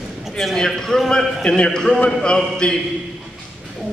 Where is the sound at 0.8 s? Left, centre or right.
Centre.